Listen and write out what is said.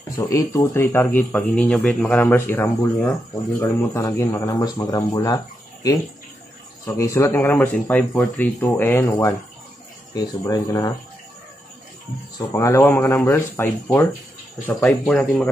So 8, 2, 3 target. Pag hindi nyo bet mga numbers, i-rumble nyo. Huwag nyo kalimutan again mga numbers, mag-rumble ha. Okay? So okay, sulat yung mga numbers in 5, 4, 3, 2, and 1. Okay, so brain ko na ha. So pangalawa mga numbers, 5, 4. So sa 5, 4 natin mga